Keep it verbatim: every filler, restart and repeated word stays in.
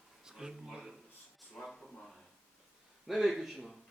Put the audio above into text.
Скажіть, Може, сват допомагає. Не виключено.